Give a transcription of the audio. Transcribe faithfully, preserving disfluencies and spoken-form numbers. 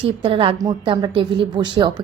ইফতারের আগ মুহূর্তে আমরা টেবিলে বসে অপেক্ষা।